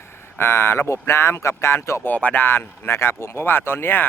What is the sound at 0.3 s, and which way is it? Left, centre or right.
Speech, left.